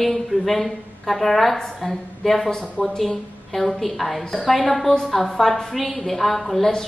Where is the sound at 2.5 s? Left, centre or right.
Centre.